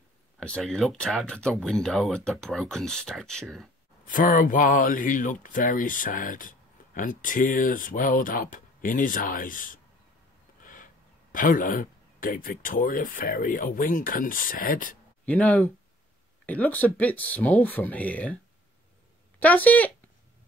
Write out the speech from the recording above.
as they looked out of the window at the broken statue. For a while he looked very sad, and tears welled up in his eyes. Polo gave Victoria Fairy a wink and said, "You know, it looks a bit small from here." "Does it?"